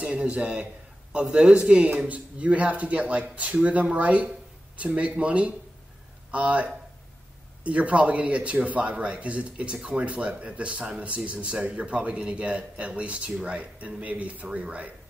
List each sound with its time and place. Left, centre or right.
0.0 s a man's voice: right
11.3 s a man's voice: centre